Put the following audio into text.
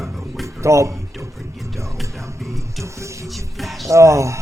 Top. Oh.